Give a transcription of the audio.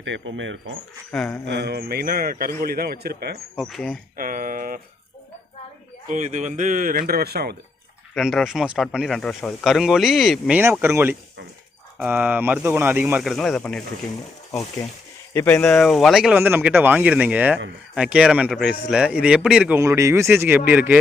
எப்போவுமே இருக்கும். மெயினாக கருங்கோழி தான் வச்சுருப்பேன். ஓகே. இப்போ இது வந்து 2.5 வருஷம் ஆகுது. 2.5 வருஷமாக ஸ்டார்ட் பண்ணி 2.5 வருஷம் ஆகுது. கருங்கோழி மெயினாக கருங்கோழி மருத்துவ குணம் அதிகமாக இருக்கிறதுனால இதை பண்ணிட்டு இருக்கீங்க. ஓகே. இப்போ இந்த வலைகள் வந்து நம்மக்கிட்ட வாங்கியிருந்தீங்க கேஆர்எம் என்டர்பிரைசஸில். இது எப்படி இருக்குது? உங்களுடைய யூசேஜுக்கு எப்படி இருக்குது?